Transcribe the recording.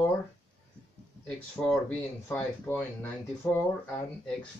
X4 being 5.94 and X.